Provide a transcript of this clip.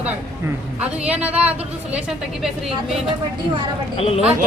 ಅದು ಏನದ, ಅದ್ರದ್ದು ಸೊಲ್ಯೂಷನ್ ತೆಗಿಬೇಕ್ರಿ ಈಗ ಮೇನ್. ಅಲ್ಲ, ಲೋನ್.